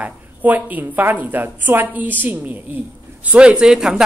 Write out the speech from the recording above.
会引发你的专一性免疫，所以这些糖蛋。